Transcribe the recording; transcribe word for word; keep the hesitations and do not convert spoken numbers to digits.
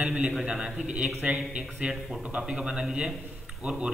भी लेकर जाना है, ठीक है। एक साइड एक set photo copy का बना लीजिए और।